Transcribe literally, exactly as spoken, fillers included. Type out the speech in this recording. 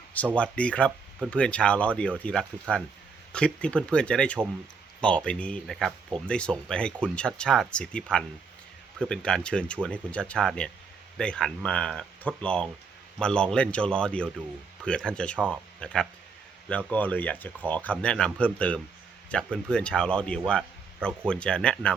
สวัสดีครับเพื่อนๆชาวล้อเดียวที่รักทุกท่าน คลิปที่เพื่อนๆจะได้ชมต่อไปนี้นะครับ ผมได้ส่งไปให้คุณชัชชาติสิทธิพันธ์ เพื่อเป็นการเชิญชวนให้คุณชัชชาติเนี่ยได้หันมาทดลองมาลองเล่นเจ้าล้อเดียวดูเผื่อท่านจะชอบนะครับ แล้วก็เลยอยากจะขอคำแนะนำเพิ่มเติมจากเพื่อนๆชาวล้อเดียวว่า เราควรจะแนะนำ